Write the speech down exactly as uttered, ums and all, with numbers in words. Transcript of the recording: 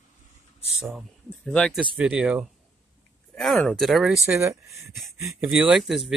So if you like this video, I don't know, did I already say that? If you like this video,